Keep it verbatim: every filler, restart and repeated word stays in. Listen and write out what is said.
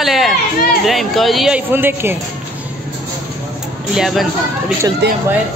है इब्राहिम का जी आईफोन देखें इलेवन। अभी चलते हैं बाहर।